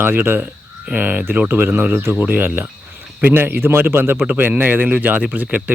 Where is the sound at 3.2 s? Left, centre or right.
Right.